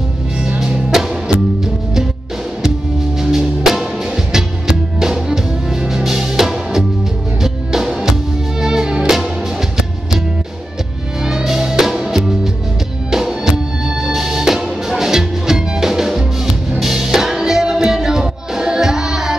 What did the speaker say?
I never met no one like.